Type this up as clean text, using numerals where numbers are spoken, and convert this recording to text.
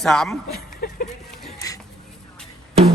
3.